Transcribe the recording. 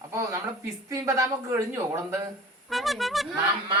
അപ്പൊ നമ്മള് പിസ്തയും ബദാമൊക്കെ കഴിഞ്ഞോ കൊടന്ത്?